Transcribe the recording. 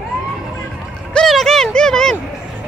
Do it again, do it again.